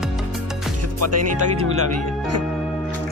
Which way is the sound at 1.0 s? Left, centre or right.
Right.